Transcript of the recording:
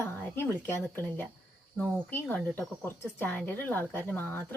ആരെയും വിളിക്കാൻ നിൽക്കണില്ല. നോക്കിയും കണ്ടിട്ടൊക്കെ കുറച്ച് സ്റ്റാൻഡേർഡുള്ള ആൾക്കാരെ മാത്രം.